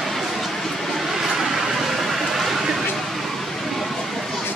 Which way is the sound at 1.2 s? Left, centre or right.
Centre.